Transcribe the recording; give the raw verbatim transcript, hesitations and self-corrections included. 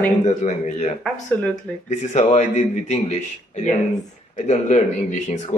In that language, yeah. Absolutely. This is how I did with English. I Yes. didn't I didn't learn English in school.